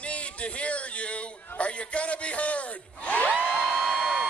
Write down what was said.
Need to hear you. Are you gonna be heard?